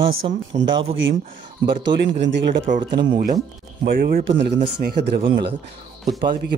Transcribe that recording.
വികാസം ഉണ്ടാവുകയും ബർത്തോലിൻ ഗ്രന്ഥികളുടെ പ്രവർത്തനം മൂലം വഴുവഴുപ്പ് നൽകുന്ന സ്നേഹദ്രവങ്ങൾ ഉത്പാദിപ്പിക്കപ്പെടുകയും.